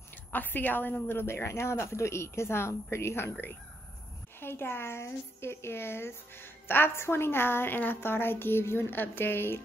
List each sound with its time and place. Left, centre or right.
0.3 s a woman's voice: left